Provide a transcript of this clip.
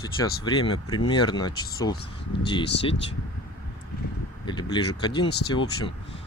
Сейчас время примерно часов 10 или ближе к 11, в общем.